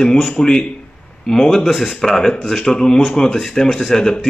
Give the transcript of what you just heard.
Мускули могат да се справят, защото мускулната система ще се адаптира.